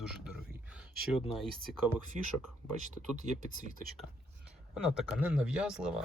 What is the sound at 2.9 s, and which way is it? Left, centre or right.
Speech, right.